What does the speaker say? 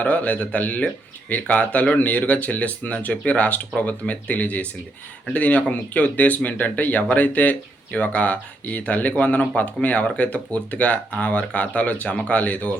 లేదా తల్లి వీరి ఖాతాలో నేరుగా చెల్లిస్తుందని చెప్పి రాష్ట్ర ప్రభుత్వం అయితే తెలియజేసింది. అంటే దీని యొక్క ముఖ్య ఉద్దేశం ఏంటంటే, ఎవరైతే ఈ తల్లికి వందనం పథకం ఎవరికైతే పూర్తిగా వారి ఖాతాలో జమ కాలేదో,